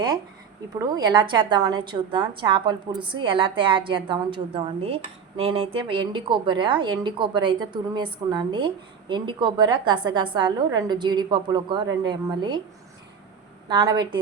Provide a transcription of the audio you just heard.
ఇప్పుడు ఎలా చేద్దామనేది చూద్దాం. చేపల పులుసు ఎలా తయారు చేద్దామని చూద్దామండి. నేనైతే ఎండి కొబ్బరి అయితే తురిమేసుకున్నాను అండి. ఎండి కొబ్బరి, గసగసాలు, 2 జీడిపప్పులు, ఒక 2 ఎమ్మలి నానబెట్టి.